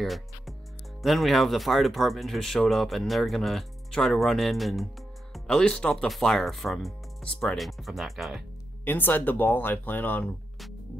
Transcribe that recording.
Here. Then we have the fire department who showed up, and they're gonna try to run in and at least stop the fire from spreading from that guy. Inside the mall, I plan on